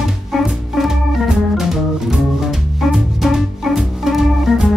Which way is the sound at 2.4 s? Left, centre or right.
Centre.